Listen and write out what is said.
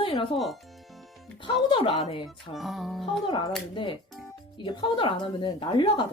이라서 파우더를 안 해, 잘. 아. 파우더를 안 하는데 이게 파우더를 안 하면은 날라가더라고.